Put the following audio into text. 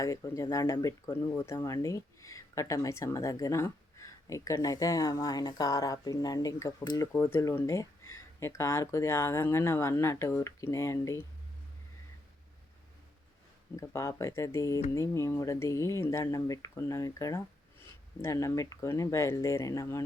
కొంచెం దండం పెట్టుకొని పోతామండి కట్టమైసమ్మ దగ్గర. ఇక్కడనైతే మా ఆయన కారు ఆపిండండి. ఇంకా ఫుల్ కోతులు ఉండే. ఇక కారు కొద్దిగా ఆగంగానే అవన్నీ అటు ఉరికినాయండి. ఇంకా పాప అయితే దిగింది, మేము కూడా దిగి దండం పెట్టుకున్నాం. ఇక్కడ దండం పెట్టుకొని బయలుదేరినామండి.